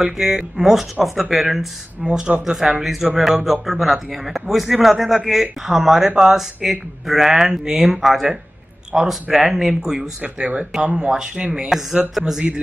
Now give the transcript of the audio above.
बल्कि most of the parents, most of the families जो हमें डॉक्टर बनाती हैं, हमें वो इसलिए बनाते हैं ताकि हमारे पास एक ब्रांड नेम आ जाए और उस ब्रांड नेम को यूज करते हुए हम मुआशरे में इज्जत मजीद।